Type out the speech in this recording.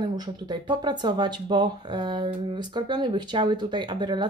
Muszą tutaj popracować, bo skorpiony by chciały tutaj, aby relacja